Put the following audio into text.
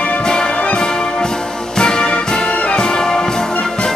(no speech)